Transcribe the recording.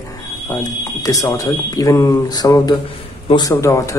this author. Even most of the author.